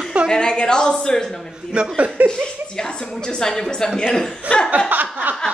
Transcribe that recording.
And I get ulcers. No, mentira. No. Ya hace muchos años para esa mierda.